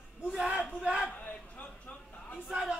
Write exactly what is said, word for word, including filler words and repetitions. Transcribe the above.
Move your head, move your head. Inside.